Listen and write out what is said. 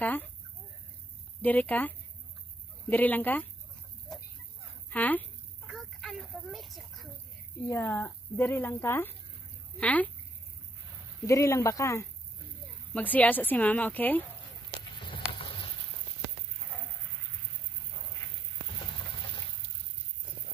Ka? Diri ka? Diri lang ka? Ha? Cook and Yeah, diri lang ka? Ha? Diri lang ba ka? Magsiya si mama, okay?